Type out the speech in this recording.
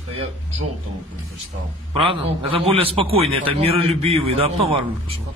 Я к желтому предпочитал. Правда? Это более спокойный, это миролюбивый, да, кто в армию пошел?